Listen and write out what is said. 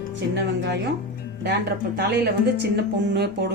சின்ன வெங்காயம், டேண்ட்ரப் தலையில் வந்து சின்ன புண்ணு.